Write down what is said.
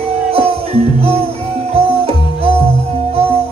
Oh, oh, oh, oh, oh.